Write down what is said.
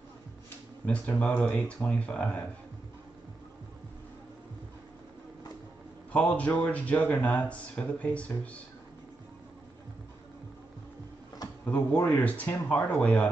Mr. Moto 825. Paul George Juggernauts for the Pacers. For the Warriors, Tim Hardaway.